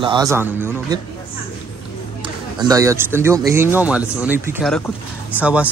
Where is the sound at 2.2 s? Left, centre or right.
Centre.